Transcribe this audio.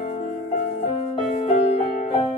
(no speech)